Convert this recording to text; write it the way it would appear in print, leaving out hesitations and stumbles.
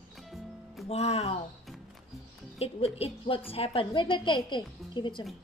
Wow. It what's happened? Wait, wait, okay, give it to me.